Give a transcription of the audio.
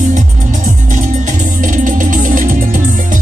(no speech)